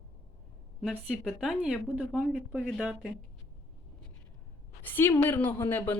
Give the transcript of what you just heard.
На всі питання я буду вам відповідати. Всім мирного неба.